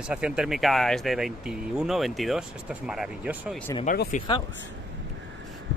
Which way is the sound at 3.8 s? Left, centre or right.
Left.